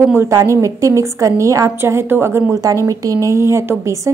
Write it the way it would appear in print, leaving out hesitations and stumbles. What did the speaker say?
मुल्तानी मिट्टी मिक्स करनी है। आप चाहे तो अगर मुल्तानी मिट्टी नहीं है तो बेसन।